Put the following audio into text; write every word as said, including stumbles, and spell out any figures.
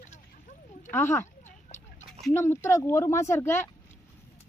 ஆஹா, இன்னும் முத்துறதுக்கு ஒரு மாதம் இருக்கு.